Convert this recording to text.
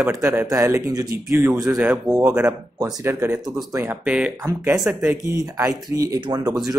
बढ़ता रहता है, लेकिन जो GPU usage है वो अगर आप कंसिडर करें तो दोस्तों यहाँ पे हम कह सकते हैं कि i3 8100।